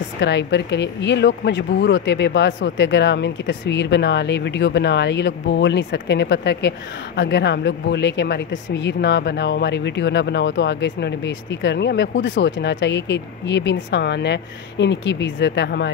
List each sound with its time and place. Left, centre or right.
0.2 s speech: left